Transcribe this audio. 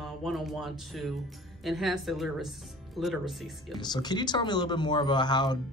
One-on-one to enhance their literacy skills. So can you tell me a little bit more about how